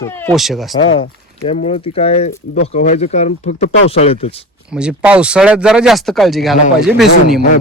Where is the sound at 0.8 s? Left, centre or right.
Centre.